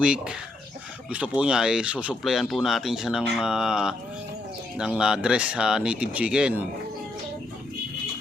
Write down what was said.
Week, gusto po niya ay susuplayan po natin siya ng dress native chicken.